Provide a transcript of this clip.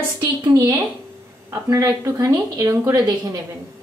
Stick নিয়ে আপনারা একটুখানি এরকম করে দেখে নেবেন।